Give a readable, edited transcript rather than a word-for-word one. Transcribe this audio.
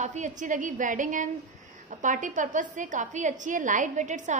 काफ़ी अच्छी लगी, wedding and party purpose से काफ़ी अच्छी है, लाइट वेटेड।